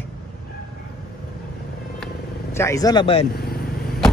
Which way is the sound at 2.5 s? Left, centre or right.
Centre.